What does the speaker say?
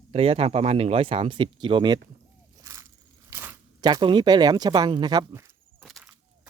ระยะทางประมาณ 130 กิโลเมตร จากตรงนี้ไปแหลมฉบังนะครับ